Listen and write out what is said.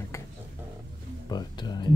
But